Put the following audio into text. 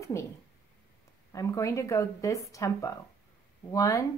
Me. I'm going to go this tempo. 1,